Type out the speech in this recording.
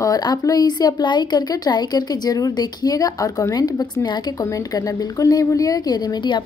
और आप लोग इसे अप्लाई करके ट्राई करके ज़रूर देखिएगा और कमेंट बॉक्स में आके कमेंट करना बिल्कुल नहीं भूलिएगा कि ये रेमेडी।